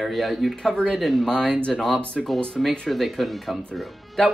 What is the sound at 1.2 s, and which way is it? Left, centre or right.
Speech, centre.